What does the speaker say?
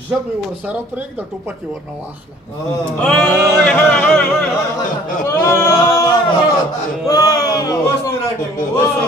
ژبې ورسره پرېږده، ټوپک یې ورنه واخله.